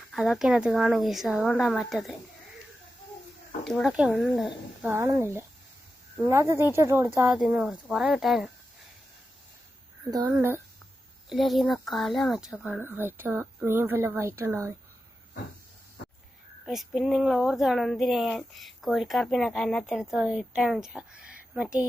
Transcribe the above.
അതൊക്കെ ഇതിനകത്ത് കാണും കേസ്. അതുകൊണ്ടാണ് മറ്റത്. ഇവിടൊക്കെ ഉണ്ട്, കാണുന്നില്ല. ഇതിനകത്ത് തീറ്റ ഇട്ട് കൊടുത്താൽ തിന്ന് കുറച്ച് കുറേ കിട്ടാൻ. അതുകൊണ്ട് ഇതിലിരിക്കുന്ന കല മച്ചൊക്കെയാണ് വൈറ്റ് മീൻ ഫുള്ള് വൈറ്റ് ഉണ്ടാവും. ഗൈസ്, പിന്നെ നിങ്ങൾ ഓർത്ത് കാണും എന്തിനാ ഞാൻ കോഴിക്കാർപ്പിനൊക്കെ അതിനകത്തെടുത്ത് ഇട്ടതെന്ന് വെച്ചാൽ മറ്റേ.